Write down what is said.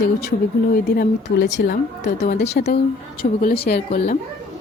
ছবিগুলো ওই দিন আমি তুলেছিলাম, তো তোমাদের সাথেও ছবিগুলো শেয়ার করলাম।